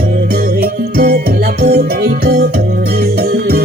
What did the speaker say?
เอ๋ยปูเอ๋ยละปูเอ๋ยปูเอ๋ย